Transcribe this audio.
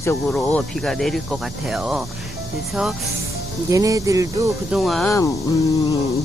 적으로 비가 내릴 것 같아요. 그래서 얘네들도 그동안